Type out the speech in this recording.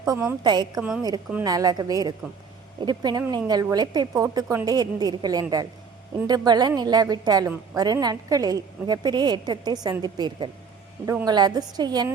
குழப்பமும் தயக்கமும் இருக்கும் நாளாகவே இருக்கும். இருப்பினும் நீங்கள் உழைப்பை போட்டுக்கொண்டே இருந்தீர்கள் என்றால் இன்று பலன் இல்லாவிட்டாலும் வரும் நாட்களில் மிகப்பெரிய ஏற்றத்தை சந்திப்பீர்கள். இன்று உங்கள் அதிர்ஷ்ட எண்.